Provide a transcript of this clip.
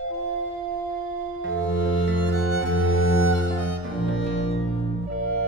(no speech)